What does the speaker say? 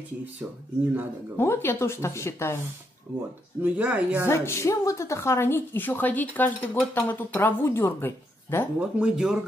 И все, и не надо говорить. Вот я тоже так считаю. Вот. Ну я... Зачем вот это хоронить? Еще ходить каждый год там эту траву дергать, да? Вот мы дергаем.